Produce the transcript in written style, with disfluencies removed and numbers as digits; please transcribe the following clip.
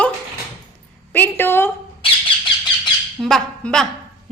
ಪಿಂಟು, ಬಾ ಬಾ.